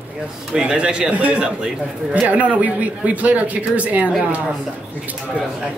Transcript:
Wait, you guys actually have players that played? Yeah, no, we played our kickers and.